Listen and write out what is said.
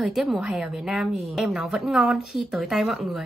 Thời tiết mùa hè ở Việt Nam thì em nó vẫn ngon khi tới tay mọi người.